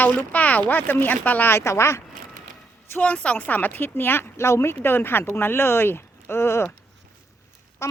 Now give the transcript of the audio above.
หรือเปล่าว่าจะมีอันตรายแต่ว่า ช่วง2-3อาทิตย์เนี้ย เราไม่เดินผ่านตรงนั้นเลย เออ